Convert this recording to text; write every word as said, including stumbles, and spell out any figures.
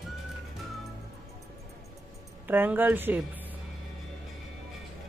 Triangle shapes.